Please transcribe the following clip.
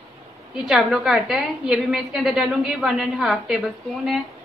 ये चावलों का आटा है, ये भी मैं इसके अंदर डालूंगी। 1.5 टेबल स्पून है।